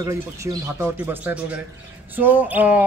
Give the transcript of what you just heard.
सगळे पक्षी येऊन हातावरती बसतायत वगैरे. सो.